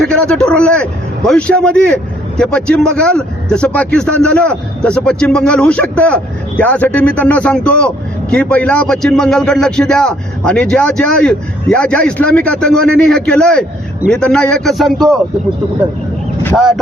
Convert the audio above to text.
करायचं ठरवलंय. भविष्यामध्ये ते पश्चिम बंगाल जसं पाकिस्तान झालं तसं पश्चिम बंगाल होऊ शकतं. त्यासाठी मी त्यांना सांगतो की पहिला पश्चिम बंगालकडे लक्ष द्या आणि ज्या ज्या या ज्या इस्लामिक आतंकवाद्यांनी हे केलंय, मी त्यांना एकच सांगतो, ते पुस्तक कुठं आहे? हा.